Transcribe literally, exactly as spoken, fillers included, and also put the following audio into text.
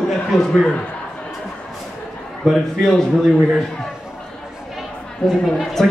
That feels weird. But it feels really weird. It's like